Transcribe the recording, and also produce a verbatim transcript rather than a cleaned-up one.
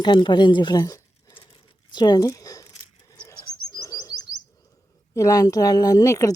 కనపడింది ఫ్రెండ్స్. చూడండి, ఇలాంటి వాళ్ళన్నీ ఇక్కడ.